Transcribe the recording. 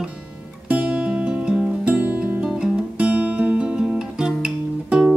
(no speech)